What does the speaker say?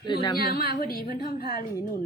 หนุนยางมาพอดีเพิ่นทำทาหลีหนุน